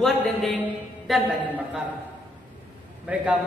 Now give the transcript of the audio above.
Buat dendeng dan daging bakar. Mereka.